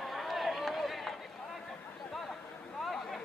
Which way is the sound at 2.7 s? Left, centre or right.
Centre.